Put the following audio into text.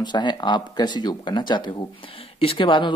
सा है, आप कैसी जॉब करना चाहते हो। इसके बाद में।